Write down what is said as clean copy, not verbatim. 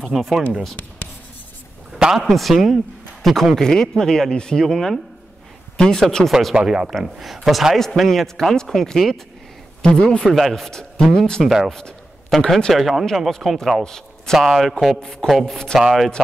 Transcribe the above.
Nur Folgendes. Daten sind die konkreten Realisierungen dieser Zufallsvariablen. Was heißt, wenn ihr jetzt ganz konkret die Würfel werft, die Münzen werft, dann könnt ihr euch anschauen, was kommt raus. Zahl, Kopf, Kopf, Zahl, Zahl.